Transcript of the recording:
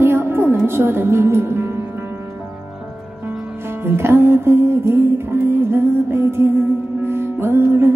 有不能说的秘密。咖啡离开了杯垫，我。